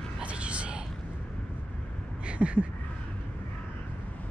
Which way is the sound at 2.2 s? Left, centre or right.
Right.